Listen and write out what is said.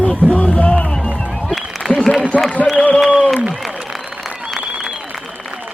Burada. Sizleri çok seviyorum.